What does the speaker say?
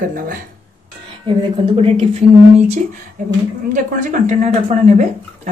କରିନେବା। ଏବେ ଦେଖନ୍ତୁ, ଗୋଟେ ଟିଫିନ୍ ମୁଁ ନେଇଛି ଏବଂ ଯେକୌଣସି କଣ୍ଟେନର୍ ଆପଣ ନେବେ।